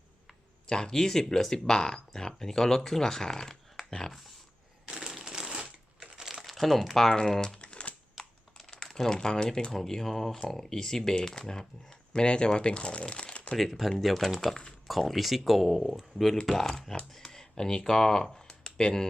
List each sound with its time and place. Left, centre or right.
0.7 s speech: centre
4.9 s crushing: centre
6.1 s crumpling: centre
6.4 s speech: centre
7.1 s speech: centre
7.4 s typing: centre
8.2 s computer keyboard: centre
9.0 s speech: centre
9.7 s speech: centre; by 13.6 s left
13.6 s speech: centre
14.4 s speech: centre
14.8 s speech: centre
18.3 s a sound: centre